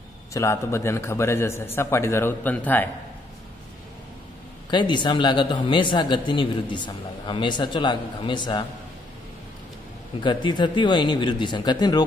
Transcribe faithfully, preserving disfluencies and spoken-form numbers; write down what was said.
ચલો, આ તો બધાને ખબર જ હશે. સપાટી દ્વારા ઉત્પન્ન થાય. કઈ દિશામાં લાગે? તો હંમેશા ગતિની વિરુદ્ધ દિશામાં લાગે. હંમેશા ચો લાગે? હંમેશા ગતિ થતી હોય એની વિરુદ્ધ દિશા. ગતિને રોક.